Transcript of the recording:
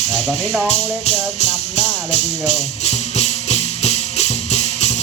ตอนนี้น้องเล็กนะครับนำหน้าเลยทีเดียว